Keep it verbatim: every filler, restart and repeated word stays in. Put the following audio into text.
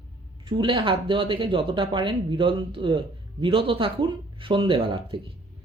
চুলে হাত দেওয়া থেকে যতটা পারেন বিরত বিরত থাকুন সন্ধেবেলার থেকে।